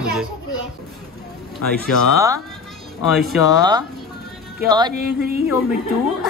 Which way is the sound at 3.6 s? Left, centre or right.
Centre.